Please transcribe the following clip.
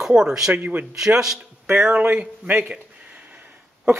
So you would just barely make it.